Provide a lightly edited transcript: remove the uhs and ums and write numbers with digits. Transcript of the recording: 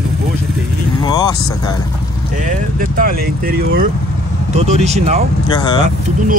No Gol GTI. Nossa, cara. É detalhe, é interior todo original. Tá tudo novo.